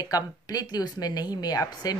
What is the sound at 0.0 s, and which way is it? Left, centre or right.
Speech, left.